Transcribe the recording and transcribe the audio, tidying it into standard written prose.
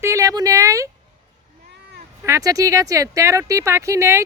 লেবু নেই? আচ্ছা ঠিক আছে। 13টি পাখি নেই।